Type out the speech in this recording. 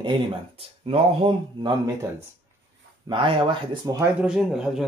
Element نوعهم non metals. معايا واحد اسمه هيدروجين، الهيدروجين.